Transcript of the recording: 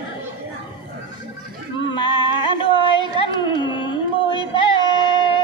Mà đuôi cân bùi tê.